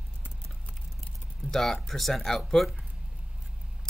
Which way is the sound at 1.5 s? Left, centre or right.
Centre.